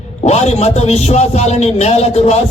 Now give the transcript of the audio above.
వారి మత విశ్వాసాలని నేలకు రాసి.